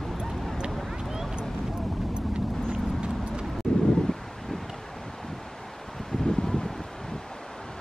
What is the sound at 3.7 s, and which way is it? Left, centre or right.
Wind, left.